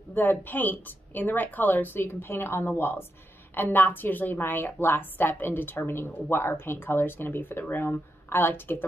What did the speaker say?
the paint in the right color so you can paint it on the walls. And that's usually my last step in determining what our paint color is going to be for the room. I like to get the